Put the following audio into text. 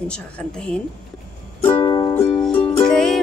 Siya kakantahin. Ika'y